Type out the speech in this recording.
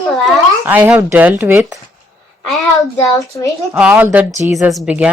I have dealt with I have dealt with all that Jesus began.